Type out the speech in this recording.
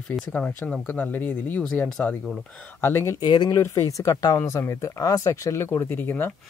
Face connection നമുക്ക് നല്ല രീതിയിൽ യൂസ് ചെയ്യാൻ സാധിക്കുകയുള്ളൂ. അല്ലെങ്കിൽ ഏതെങ്കിലും ഒരു ഫേസ് കട്ടാവുന്ന സമയത്ത് ആ സെക്ഷനിൽ കൊടുത്തിരിക്കുന്ന